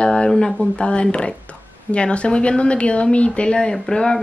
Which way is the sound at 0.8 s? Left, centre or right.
Left.